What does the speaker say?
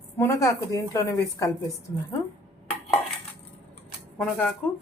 మునగాకు దీంట్లోనే వేసి కలిపేస్తున్నాను. మునగాకు.